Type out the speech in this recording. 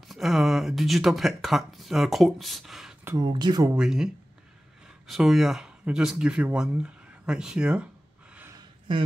digital pack card codes to give away. So yeah, we'll just give you one right here. And